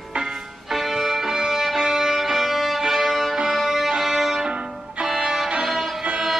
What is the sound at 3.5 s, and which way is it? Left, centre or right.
Music, centre.